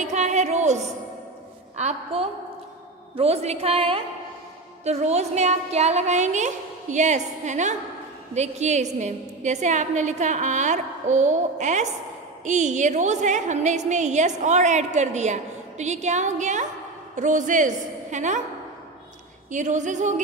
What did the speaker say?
लिखा है रोज़, आपको रोज़ लिखा है तो रोज़ में आप क्या लगाएंगे? यस, है ना। देखिए इसमें जैसे आपने लिखा ROSE, ये रोज़ है, हमने इसमें यस और ऐड कर दिया तो ये क्या हो गया? रोजेज, है ना, ये रोजेज हो गया।